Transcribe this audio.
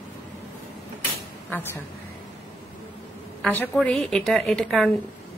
আচ্ছা, আশা করি এটা কারণ।